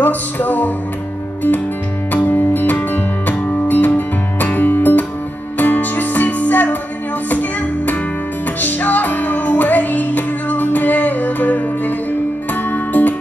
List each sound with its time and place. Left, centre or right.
0.0 s music: left
2.1 s music: left